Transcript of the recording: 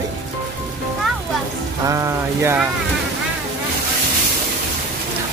Ah, iya.